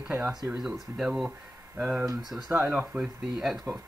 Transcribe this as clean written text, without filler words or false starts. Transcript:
KRC results for Devil. So starting off with the Xbox.